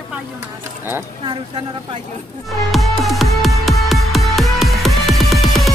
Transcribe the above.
Payu, Mas. Hah? Narusan ora payu.